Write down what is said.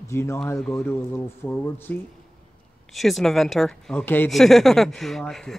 Do you know how to go to a little forward seat? She's an eventer. Okay, then you damn sure ought to.